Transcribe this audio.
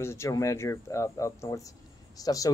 Was a general manager up north stuff. So.